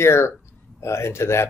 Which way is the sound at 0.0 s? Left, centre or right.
Left.